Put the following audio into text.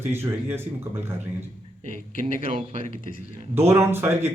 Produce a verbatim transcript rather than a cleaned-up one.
تفتیش جو ہیگی ہے، اسیں مکمل کر رہے ہاں جی۔ ایہہ کنے کو راؤنڈ فائر کیتے سی جی ایہناں نے؟ دو راؤنڈ فائر کیتے۔